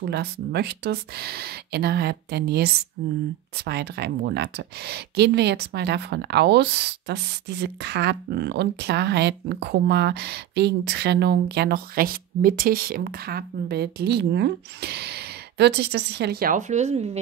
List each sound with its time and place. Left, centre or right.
0.0 s speech: right